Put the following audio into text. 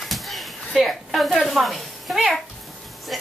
Here, come throw it to mommy. Come here. Sit.